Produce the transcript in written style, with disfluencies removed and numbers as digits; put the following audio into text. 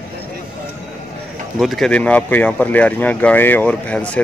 बुध के दिन आपको यहाँ पर लियारियाँ, गायें और भैंसें।